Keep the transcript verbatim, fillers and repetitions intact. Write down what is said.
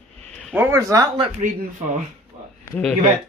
What was that lip reading for? What? You went.